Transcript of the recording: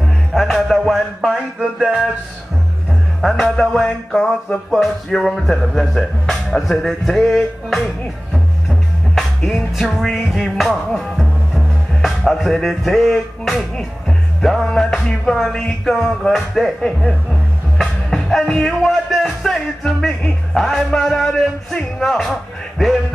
Another one bite the dust. Another one cause the fuss. You hear what I'm telling you? I said they take me into Rima. I said they take me down at Tivoli Garden. And you what they say to me, I'm out of them singer. Them.